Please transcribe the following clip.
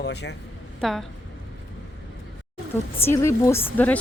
Так. Тут цілий бус, до речі.